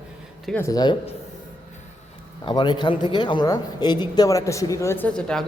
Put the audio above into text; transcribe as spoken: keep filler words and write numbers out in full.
ঠিক আছে, যাই হোক। আবার এখান থেকে আমরা এই দিক দিয়ে আবার একটা সিঁড়ি রয়েছে, যেটা আগে।